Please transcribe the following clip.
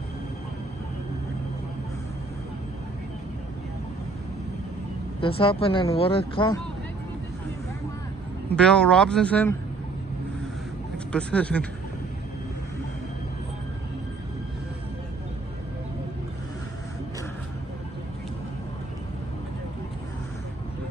This happened in what is called? Bill Robinson Exposition.